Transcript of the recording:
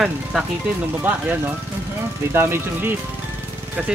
Sakitin nung baba, ayan no. May damage yung leaf. Kasi